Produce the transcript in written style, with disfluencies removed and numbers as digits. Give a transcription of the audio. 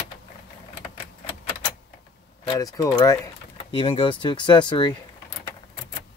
That is cool, right? Even goes to accessory.